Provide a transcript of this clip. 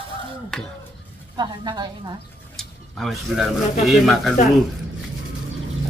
Bismillahirrahmanirrahim. Makan dulu.